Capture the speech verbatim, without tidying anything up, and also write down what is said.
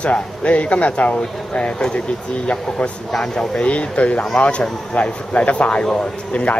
Sir，你哋今日就誒、對住傑志入局個時間就比對南華嗰場嚟嚟得快喎，點解？